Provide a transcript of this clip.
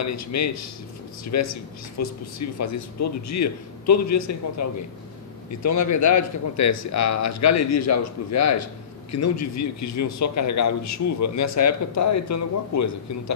Permanentemente, se fosse possível fazer isso todo dia, todo dia você encontrar alguém. Então, na verdade, o que acontece? As galerias de águas pluviais, que deviam só carregar água de chuva, nessa época está entrando alguma coisa que não está.